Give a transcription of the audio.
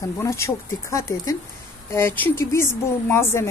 Buna çok dikkat edin. Çünkü biz bu malzeme